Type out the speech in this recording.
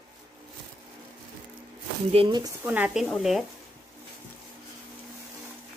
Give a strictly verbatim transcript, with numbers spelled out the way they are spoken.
And then mix po natin ulit.